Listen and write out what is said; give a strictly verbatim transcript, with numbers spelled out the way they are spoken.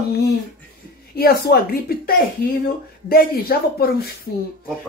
Mim. E a sua gripe terrível, desde já vou por um fim. Opa.